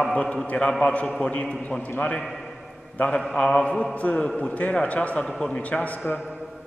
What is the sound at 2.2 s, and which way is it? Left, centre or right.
Speech, centre.